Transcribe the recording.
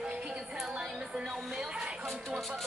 He can tell I ain't missing no meals. Come through and fuck.